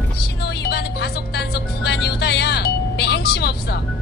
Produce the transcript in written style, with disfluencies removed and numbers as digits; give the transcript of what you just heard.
신호 위반 과속 단속 구간이오다야. 맹심 없어.